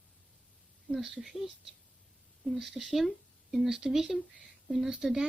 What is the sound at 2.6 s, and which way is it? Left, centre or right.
A woman's voice, centre.